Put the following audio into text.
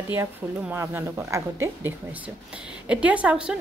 দিয়া ফুলো মই আপোনালোকক আগতে দেখুৱাইছোঁ। এতিয়া চাওকচোন।